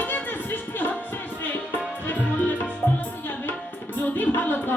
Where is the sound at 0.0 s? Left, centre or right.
Left.